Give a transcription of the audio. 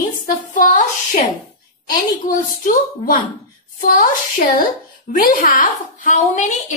Means the first shell, n equals to 1. First shell will have how many